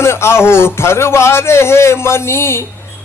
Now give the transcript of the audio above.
अहो ठरवा रहे मनी।